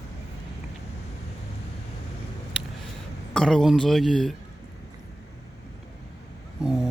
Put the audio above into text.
그리고 이제 여기.